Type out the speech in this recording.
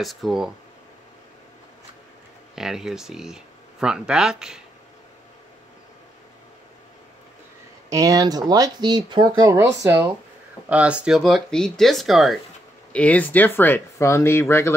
Is cool. And here's the front and back. And like the Porco Rosso Steelbook, the disc art is different from the regular.